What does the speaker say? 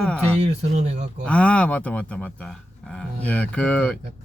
제1 선언해갖고. 아, 맞다, 맞다, 맞다. 아, 예, 그.